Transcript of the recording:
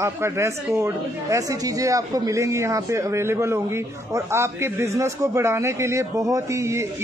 आपका dress code, ऐसी चीज़ें आपको मिलेंगी यहाँ पे अवेलेबल होंगी। और आपके बिजनेस को बढ़ाने के लिए बहुत ही ये।